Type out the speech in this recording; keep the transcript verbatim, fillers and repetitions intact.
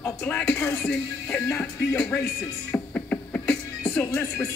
A black person cannot be a racist. So let's